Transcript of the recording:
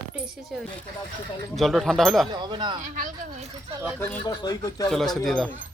এসেছে। জলটা ঠান্ডা হলো? হবে না। হ্যাঁ, হালকা হয়েছে, চলো। চলো, সে দিয়ে দাও।